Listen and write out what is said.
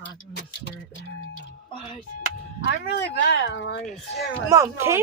I'm gonna steer it. There we go. Alright. I'm really bad at unlocking the steering wheel. Mom, can